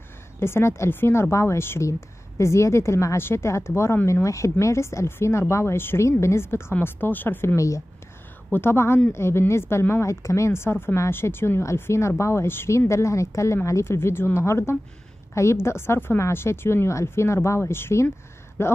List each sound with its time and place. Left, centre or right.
0.4 s speech: left
7.5 s speech: left
8.5 s speech: left